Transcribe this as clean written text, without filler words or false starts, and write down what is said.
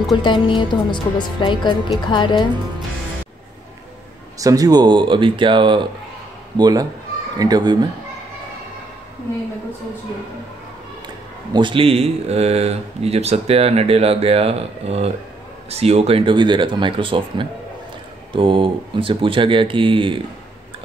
बिल्कुल टाइम नहीं है, तो हम इसको बस फ्राई करके खा रहे हैं। समझी वो अभी क्या बोला इंटरव्यू में? नहीं, मैं कुछ सोच रही थी। मोस्टली ये जब सत्या नडेला गया, सीईओ का इंटरव्यू दे रहा था माइक्रोसॉफ्ट में, तो उनसे पूछा गया कि।